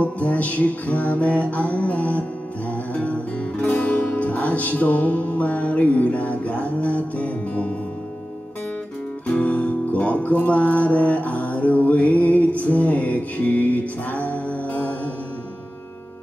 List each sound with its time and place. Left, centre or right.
0.0 s music: left
9.3 s music: left